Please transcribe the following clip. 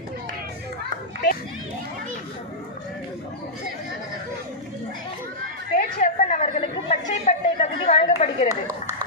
பேச்சியப்பன் அவர்களுக்கு பச்சை பட்டை தகுதி வழங்கப்படுகிறது.